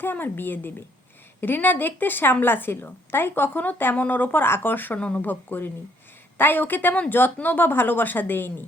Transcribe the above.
আমার বিয়ে দেবে। রিনা দেখতে শ্যামলা ছিল, তাই কখনো তেমন ওর ওপর আকর্ষণ অনুভব করিনি, তাই ওকে তেমন যত্ন বা ভালোবাসা দেইনি।